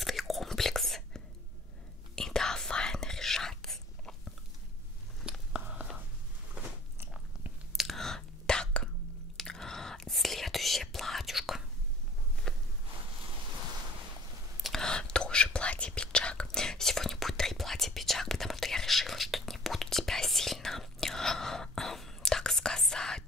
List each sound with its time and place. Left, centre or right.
0.0 s whispering: centre
5.5 s whispering: centre
7.7 s whispering: centre
12.5 s walk: centre
14.6 s whispering: centre